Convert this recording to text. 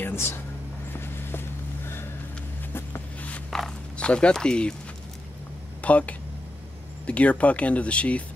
Ends. So I've got the puck, the gear puck end of the sheath.